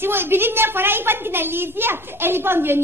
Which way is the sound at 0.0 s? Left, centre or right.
Right.